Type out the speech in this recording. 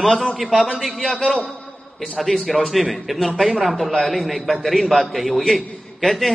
नमाजों की पाबंदी किया करो। इस हदीस की रोशनी में इब्नुल क़य्यिम रहमतुल्लाह अलैह ने एक बेहतरीन बात कही, वो ये कहते हैं।